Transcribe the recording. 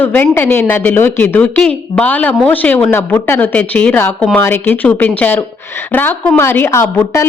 వెంటనే నదిలోకి దూకి బాల మోషే ఉన్న బుట్టను తెచ్చి రాకుమారికి చూపించారు. రాకుమారి ఆ బుట్టలో